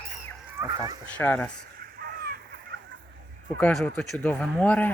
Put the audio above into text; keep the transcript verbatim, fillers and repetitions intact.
Отак, то ще раз. Покажу ото чудове море.